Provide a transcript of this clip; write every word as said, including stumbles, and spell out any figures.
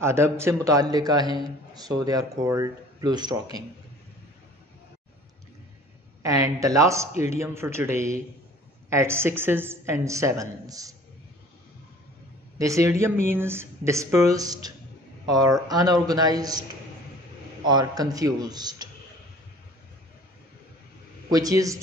अदब से मुतल्लिका हैं, so they are called blue stocking. And the last idiom for today, at sixes and sevens. This idiom means dispersed or unorganized or confused. कोई चीज़।